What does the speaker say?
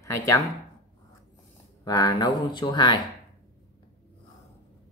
Hai chấm và nối số 2.